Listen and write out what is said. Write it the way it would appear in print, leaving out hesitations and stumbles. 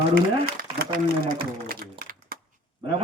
ઝાડુને બટનને મત હોવો જોઈએ. બરાબર.